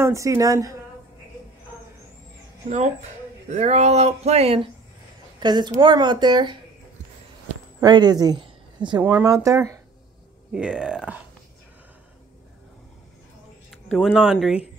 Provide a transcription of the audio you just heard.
Don't see none. Nope. They're all out playing because it's warm out there. Right, Izzy? Is it warm out there? Yeah. Doing laundry.